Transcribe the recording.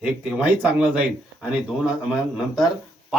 हे केव्हाही चांगलं जाईल. आणि दोन मग नंतर.